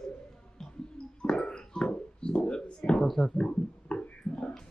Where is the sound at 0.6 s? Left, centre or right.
Centre.